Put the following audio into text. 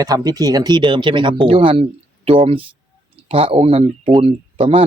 ทำพิธีกันที่เดิมใช่ไหมครับปู่ อยู่หั่นโจมพระองค์นั้นปูนประมาณ